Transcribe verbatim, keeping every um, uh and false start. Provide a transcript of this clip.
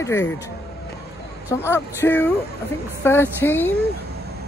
Dude. So I'm up to, I think, thirteen.